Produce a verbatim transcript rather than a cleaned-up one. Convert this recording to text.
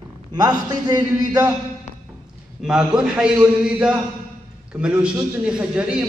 ما خطيته الويدا ما قون حي والويدا كملوشوتني خجري.